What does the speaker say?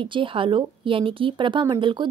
हालो यानी कि प्रभामंडल को।